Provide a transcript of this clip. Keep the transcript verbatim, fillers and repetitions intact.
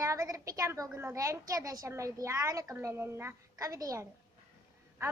അവതരിപ്പിക്കാൻ പോകുന്നത് N K ദേശം എഴുതിയ ആനക്കൊമ്പൻ എന്ന കവിതയാണ്.